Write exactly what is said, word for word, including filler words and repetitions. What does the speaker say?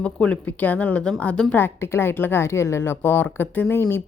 കുളിപ്പിക്കുക എന്നുള്ളതും അതും പ്രാക്ടിക്കലായിട്ടുള്ള കാര്യമല്ലല്ലോ. അപ്പോൾ ഉറക്കത്തിൽ നിന്ന്.